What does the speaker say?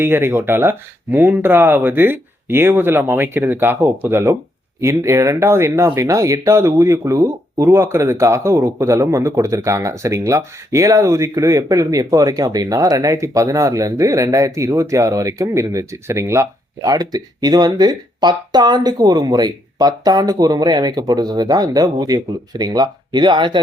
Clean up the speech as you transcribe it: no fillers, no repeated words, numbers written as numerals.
ஸ்ரீஹரிகோட்டால மூன்றாவது ஏவுதளம் அமைக்கிறதுக்காக ஒப்புதலும், ரெண்டாவது என்ன அப்படின்னா எட்டாவது ஊதிய குழு உருவாக்குறதுக்காக ஒரு ஒப்புதலும் வந்து கொடுத்துருக்காங்க. சரிங்களா? ஏழாவது ஊதியக்குழு எப்பல இருந்து எப்போ வரைக்கும் அப்படின்னா 2016ல இருந்து 2026 வரைக்கும் இருந்துச்சு. சரிங்களா? அடுத்து இது வந்து 10 ஆண்டுக்கு ஒரு முறை, 10 ஆண்டுக்கு ஒரு முறை அமைக்கப்படுறது தான் இந்த ஊதிய குழு. சரிங்களா? இது ஆயிரத்தி